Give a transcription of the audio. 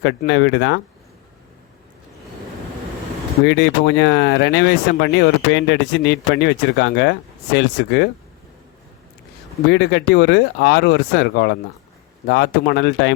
கட்டின வீடு தான். வீடு இப்போ கொஞ்சம் ரெனோவேஷன் பண்ணி ஒரு பெயிண்ட் அடித்து நீட் பண்ணி வச்சுருக்காங்க சேல்ஸுக்கு. வீடு கட்டி ஒரு 6 வருஷம் இருக்கும், அவ்வளோதான். இந்த ஆற்று மணல் டைம்.